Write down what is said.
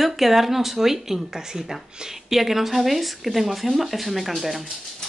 Quedarnos hoy en casita. Y a que no sabéis qué tengo haciendo FM Cantera.